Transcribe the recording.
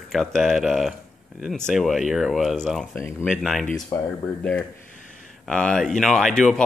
Got that, I didn't say what year it was, I don't think. Mid-90s Firebird there. You know, I do apologize.